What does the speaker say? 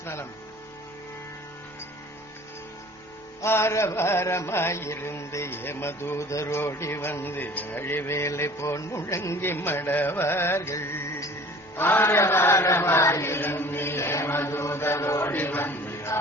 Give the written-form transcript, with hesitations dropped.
நலம். ஆரவாரமாயிருந்து ஏமதூதரோடி வந்து அழிவேலை போல் முழங்கி மடவார்கள். ஆரவாரமாயிருந்து ஏமதூதரோடி வந்து.